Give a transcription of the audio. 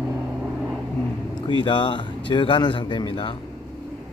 거의 다 져가는 상태입니다.